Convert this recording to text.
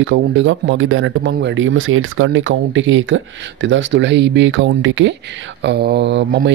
ඇකවුන්ට් එකක්. මගේ දැනට මං වැඩිම සේල්ස් ගන්න ඇකවුන්ට් එකේ එක 2012 eBay account එකේ මම.